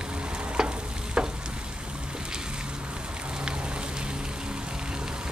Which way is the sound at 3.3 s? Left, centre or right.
Right.